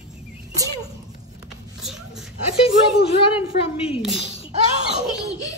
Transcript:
I think Rubble's running from me. Oh.